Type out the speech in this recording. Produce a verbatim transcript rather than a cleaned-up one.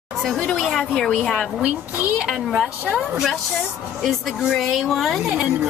So who do we have here? We have Winky and Russia. Russia is the gray one, and